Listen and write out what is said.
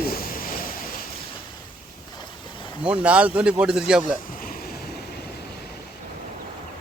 3-4 தூண்டி போட்டு திருச்சியாப்புல.